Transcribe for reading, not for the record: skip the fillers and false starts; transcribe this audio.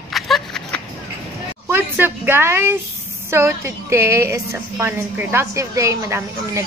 What's up, guys? So today is a fun and productive day. Madami kami.